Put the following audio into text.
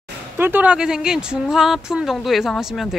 똘똘하게 생긴 중하품 정도 예상하시면 돼요.